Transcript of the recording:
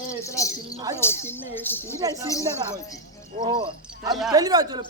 எழுத்துல சின்னதா ஒரு சின்ன எழுத்து. சின்னதா? ஓஹோ, அது தெளிவா சொல்லு.